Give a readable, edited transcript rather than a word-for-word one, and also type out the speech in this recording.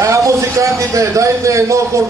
А музикантите, дайте едно.